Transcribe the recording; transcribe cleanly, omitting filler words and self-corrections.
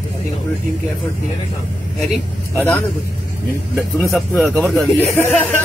I think पूरी team की effort थी। एडी, बताना कुछ। तुमने सब कवर कर लिया।